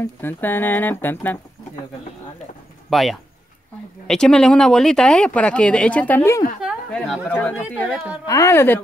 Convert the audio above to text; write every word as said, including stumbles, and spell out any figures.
Vaya. Échemeles una bolita a ellas para que echen también. Ah, las de